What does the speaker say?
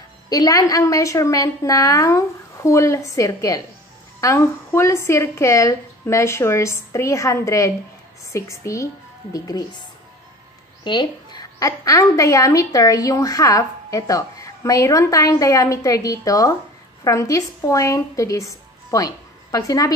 Ilan ang measurement ng whole circle? Ang whole circle measures 360 degrees. Okay? At ang diameter, yung half, ito. Mayroon tayong diameter dito from this point to this point. Pag sinabi